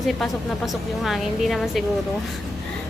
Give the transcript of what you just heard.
Kasi pasok na pasok yung hangin. Hindi naman siguro.